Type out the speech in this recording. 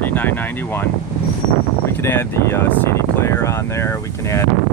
$39.91. We can add the CD player on there. We can add